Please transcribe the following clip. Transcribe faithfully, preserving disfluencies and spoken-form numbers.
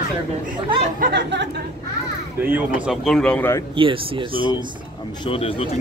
Then you must have gone round, right? Yes, yes. So I'm sure there's nothing.